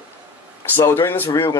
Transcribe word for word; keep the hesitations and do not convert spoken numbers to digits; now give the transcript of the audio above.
So during this review, we're